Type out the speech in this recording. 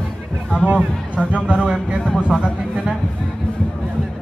Abu sarjom daru em kete bu swagat kin tana.